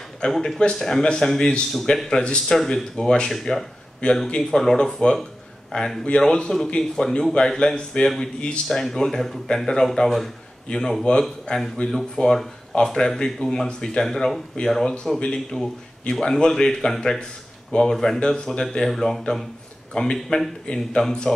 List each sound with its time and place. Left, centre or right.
0.3 s speech: centre
4.0 s a man's voice: left
4.4 s a man's voice: centre